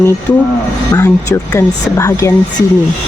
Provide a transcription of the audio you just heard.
Itu menghancurkan sebahagian sini.